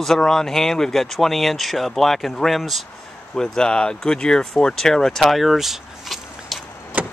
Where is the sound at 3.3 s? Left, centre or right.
Centre.